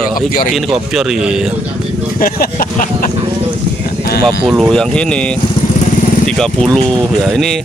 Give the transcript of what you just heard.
Ini kopyor ya. 50, yang ini 30 ya. Ini.